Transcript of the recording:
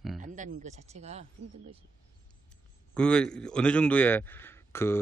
안다는 것 자체가 힘든 거지. 그 어느 정도의 그.